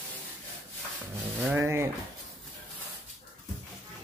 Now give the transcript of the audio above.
All right.